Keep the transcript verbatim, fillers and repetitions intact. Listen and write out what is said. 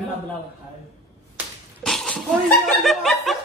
Bilaaba.